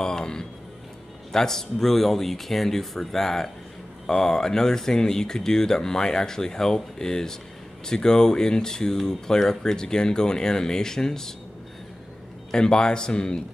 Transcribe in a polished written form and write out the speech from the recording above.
That's really all that you can do for that. Another thing that you could do that might actually help is to go into player upgrades again, go in animations, and buy some